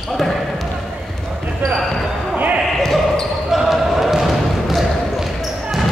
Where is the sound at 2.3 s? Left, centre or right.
Right.